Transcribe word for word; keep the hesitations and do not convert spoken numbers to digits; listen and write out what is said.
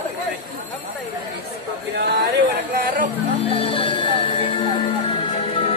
Kinari, wala klaro.